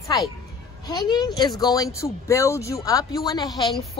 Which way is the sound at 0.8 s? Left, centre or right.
Centre.